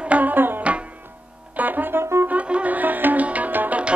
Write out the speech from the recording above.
(no speech)